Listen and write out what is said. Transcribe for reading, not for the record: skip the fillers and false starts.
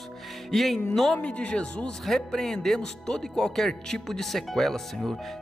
E em nome de Jesus repreendemos todo e qualquer tipo de sequela, Senhor.